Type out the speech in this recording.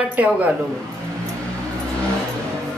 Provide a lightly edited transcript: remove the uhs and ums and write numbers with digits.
ठेव घालून.